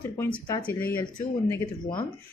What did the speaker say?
ال points بتاعتي اللي هي ال 2 وال negative 1.